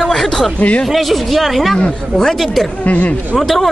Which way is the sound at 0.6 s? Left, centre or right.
Left.